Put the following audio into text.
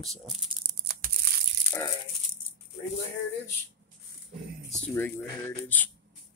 So, alright. Regular Heritage. Let's do regular Heritage.